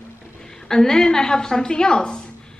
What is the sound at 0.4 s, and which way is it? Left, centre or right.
A woman's voice, centre.